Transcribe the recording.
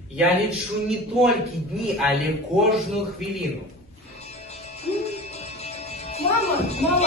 Я лічу не толькі дні, але кожную хвіліну. Мама, мама.